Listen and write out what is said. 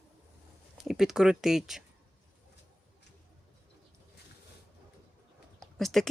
І підкрутити. Ось такий.